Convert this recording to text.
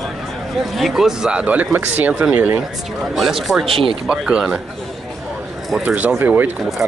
Que gozado, olha como é que se entra nele, hein? Olha as portinhas, que bacana. Motorzão V8, como o cara